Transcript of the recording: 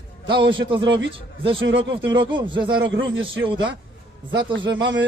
Dało się to zrobić w zeszłym roku, w tym roku, że za rok również się uda. Za to, że mamy.